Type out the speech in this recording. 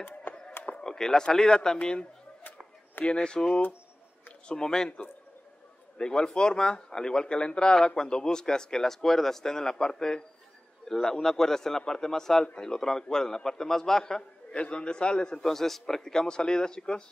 Ok, la salida también tiene su momento. De igual forma, al igual que la entrada, cuando buscas que las cuerdas estén en la parte, una cuerda esté en la parte más alta y la otra cuerda en la parte más baja, es donde sales. Entonces, practicamos salidas, chicos.